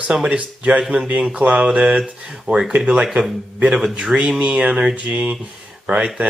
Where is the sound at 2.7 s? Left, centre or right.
Right.